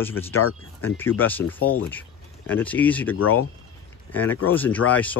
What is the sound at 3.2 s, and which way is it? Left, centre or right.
Speech, left.